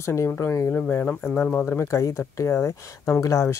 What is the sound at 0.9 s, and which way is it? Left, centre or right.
Speech, left.